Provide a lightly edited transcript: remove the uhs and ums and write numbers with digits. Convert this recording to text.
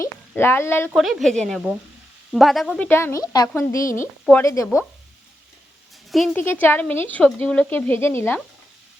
লাল লাল করে ভেজে নেব। বাঁধাকপিটা আমি এখন দিইনি, পরে দেব। 3 থেকে 4 মিনিট সবজিগুলোকে ভেজে নিলাম।